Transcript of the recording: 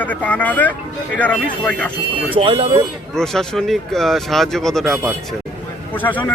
যাতে পা না দেয়, এটার আমি সবাইকে আশ্বস্ত করি। প্রশাসনিক সাহায্য কতটা পাচ্ছেন? প্রশাসনের।